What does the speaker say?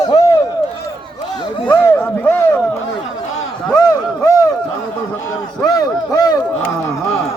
శాలువతో సత్కరిస్తున్నారు. ఆహా.